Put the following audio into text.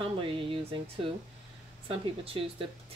Tumbler you're using too. Some people choose to